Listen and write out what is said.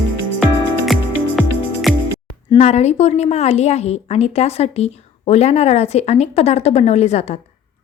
नारळी पौर्णिमा आली आहे आणि त्यासाठी ओल्या नारळाचे अनेक पदार्थ बनवले जातात.